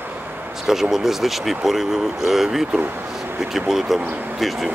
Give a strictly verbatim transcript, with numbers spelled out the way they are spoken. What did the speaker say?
Скажімо, незначні пориви вітру, які були там тиждень.